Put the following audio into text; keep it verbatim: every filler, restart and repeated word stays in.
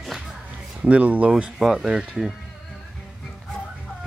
Little low spot there too.